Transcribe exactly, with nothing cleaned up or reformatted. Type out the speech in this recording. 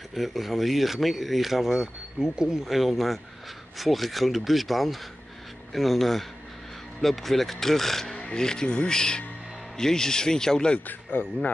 Uh, dan gaan we hier de gemeente, hier gaan we de hoek om en dan uh, volg ik gewoon de busbaan. En dan uh, loop ik weer lekker terug richting huis. Jezus vindt jou leuk. Oh, nou.